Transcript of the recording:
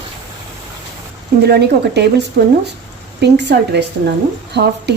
ఇందులోనికి 1 table spoon pink salt వేస్తున్నాను. Half tea.